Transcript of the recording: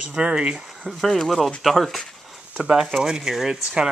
There's very, very little dark tobacco in here. It's kind